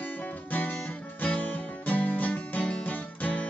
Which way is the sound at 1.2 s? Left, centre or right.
Left.